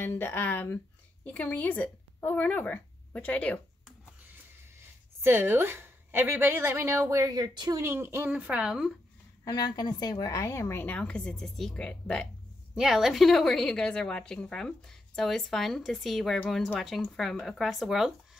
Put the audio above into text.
And you can reuse it over and over, which I do. So everybody, let me know where you're tuning in from. I'm not going to say where I am right now because it's a secret, but yeah, let me know where you guys are watching from. It's always fun to see where everyone's watching from across the world.